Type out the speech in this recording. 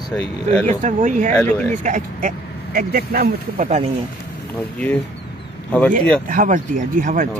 सही है। तो ये सब वही है, लेकिन इसका एग्जैक्ट नाम मुझको पता नहीं है। और ये हवर्तिया? हवर्तिया जी, हवर्तिया।